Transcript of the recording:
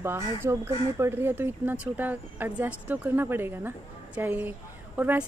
बाहर जॉब करनी पड़ रही है तो इतना छोटा एडजस्ट तो करना पड़ेगा ना, चाहे। और वैसे।